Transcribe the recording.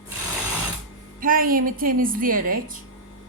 Penyemi temizleyerek.